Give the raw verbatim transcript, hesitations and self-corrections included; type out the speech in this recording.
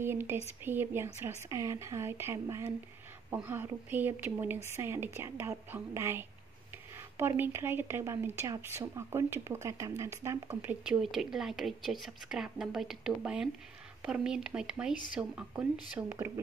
មានទេសភាពយ៉ាងស្រស់ស្អាត ហើយថែមបានបង្ហោះរូបភាពជាមួយនឹងសារដែលចាក់ដោតផងដែរ។ ព័ត៌មានខ្លីក៏ត្រូវបានបញ្ចប់។ សូមអរគុណចំពោះការតាមដានស្ដាប់។ កុំភ្លេចជួយចុច Like ឬចុច Subscribe ដើម្បីទទួលបានព័ត៌មានថ្មីៗ។ សូមអរគុណ សូមគោរព។